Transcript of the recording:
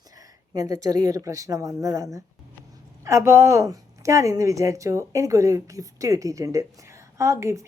ഇങ്ങനത്തെ ചെറിയൊരു പ്രശ്നം വന്നതാണ്. അപ്പോൾ ഞാൻ ഇന്ന് വിചാരിച്ചു, എനിക്കൊരു ഗിഫ്റ്റ് കിട്ടിയിട്ടുണ്ട്. ആ ഗിഫ്റ്റ്.